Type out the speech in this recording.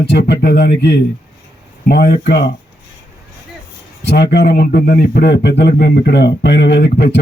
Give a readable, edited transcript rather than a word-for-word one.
చేపట్టేదానికి మా యొక్క సహకారం ఉంటుందని ఇప్పుడే పెద్దలకు మేము ఇక్కడ పైన వేదికపై.